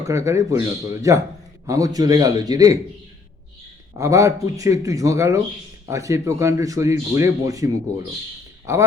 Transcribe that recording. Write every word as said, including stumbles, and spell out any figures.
চক্রাকারে পরিণত হলো। যা, হাঙর চলে গেল যে রে। আবার পুচ্ছ একটু ঝোঁকালো, আর সেই প্রকাণ্ড শরীর ঘুরে বড়শি মুখো হলো। আবার।